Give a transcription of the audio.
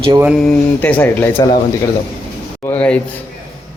जेवण त्या साईडला आहे, चला आपण तिकडे जाऊ. बघा काहीच.